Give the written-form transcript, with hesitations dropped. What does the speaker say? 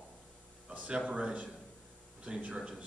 A separation between church and